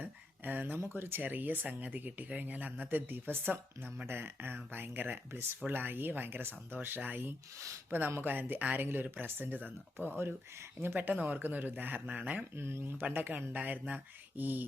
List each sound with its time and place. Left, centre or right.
0.0 s a sound: right
0.8 s speech: right
12.5 s speech: right